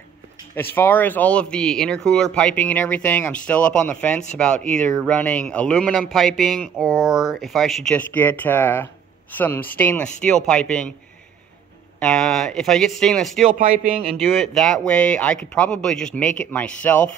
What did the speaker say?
As far as all of the intercooler piping and everything, I'm still up on the fence about either running aluminum piping or if I should just get some stainless steel piping. If I get stainless steel piping and do it that way, I could probably just make it myself.